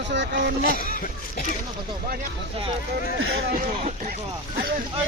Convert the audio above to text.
251માં.